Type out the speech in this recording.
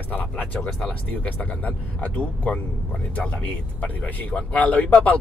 Està a la platja o que està a l'estiu i que està cantant, a tu, quan ets el David, per dir-ho així, quan el David va pel